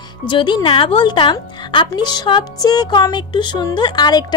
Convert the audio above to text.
যদি না বলতাম আপনি সবচেয়ে কম একটু সুন্দর আরেকটা।